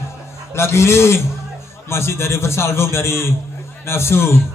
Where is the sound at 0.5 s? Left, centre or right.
Left.